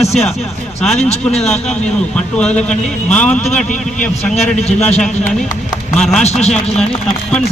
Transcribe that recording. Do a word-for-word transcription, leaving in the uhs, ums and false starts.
సమస్య సాధించుకునేదాకా మీరు పట్టు వదలకండి. మా వంతుగా టీపీటీఎఫ్ సంగారెడ్డి జిల్లా శాఖ కానీ, మా రాష్ట్ర శాఖ కానీ తప్పనిసరి.